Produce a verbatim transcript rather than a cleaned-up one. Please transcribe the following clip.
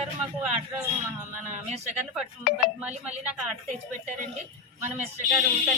మాకు ఆర్డర్ మన మినిస్టర్ గారిని పట్టు బతిమాలి మళ్ళీ నాకు ఆర్డర్ తెచ్చిపెట్టారండి. మన మినిస్టర్ గారు.